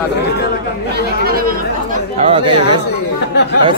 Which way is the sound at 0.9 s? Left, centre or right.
Right.